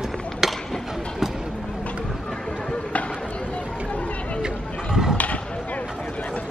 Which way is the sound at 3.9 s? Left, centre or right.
Left.